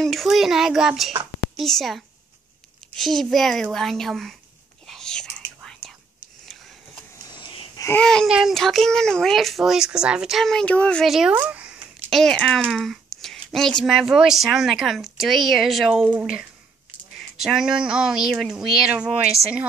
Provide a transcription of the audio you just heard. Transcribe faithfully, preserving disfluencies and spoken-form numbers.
And Hui and I grabbed Issa. She's very random. Yes, very random. And I'm talking in a weird voice because every time I do a video, it um makes my voice sound like I'm three years old. So I'm doing all even weirder voice and.